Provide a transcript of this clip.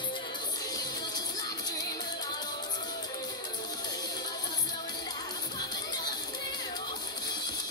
It feels just like a dream, but I know it's for real. If I slowing down, I'm popping up.